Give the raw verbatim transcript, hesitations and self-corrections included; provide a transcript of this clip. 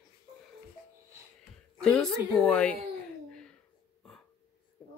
This boy.